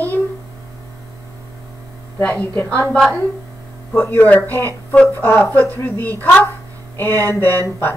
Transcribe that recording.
That you can unbutton, put your foot through the cuff, and then button.